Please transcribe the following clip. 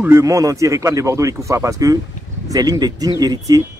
Le monde entier réclame Debordo Leekunfa parce que c'est l'une des dignes héritiers.